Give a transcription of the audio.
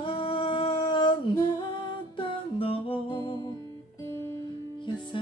あなたの優